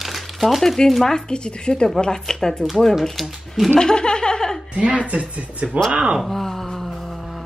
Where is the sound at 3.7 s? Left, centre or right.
Centre.